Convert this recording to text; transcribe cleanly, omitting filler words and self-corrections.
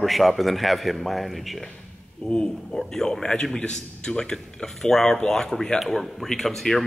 Barbershop and then have him manage it. Ooh, or yo, imagine we just do like a 4-hour block where he comes here and